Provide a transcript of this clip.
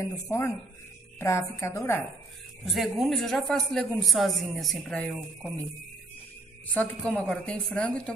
Do forno pra ficar dourado. Os legumes, eu já faço legumes sozinha, assim, pra eu comer. Só que como agora tem frango, então.